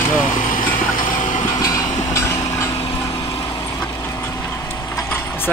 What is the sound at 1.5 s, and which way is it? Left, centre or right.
Vehicle, left.